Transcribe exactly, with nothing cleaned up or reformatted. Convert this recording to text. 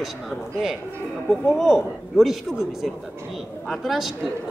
しまうので、ここをより低く見せるために新しく。